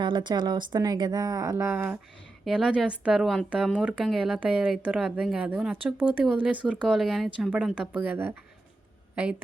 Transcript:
చాలా చాలా వస్తున్నాయి కదా. అలా ఎలా చేస్తారు, అంత మూర్ఖంగా ఎలా తయారవుతారో అర్థం కాదు. నచ్చకపోతే వదిలేసి ఊరుకోవాలి కానీ చంపడం తప్పు కదా. అయితే.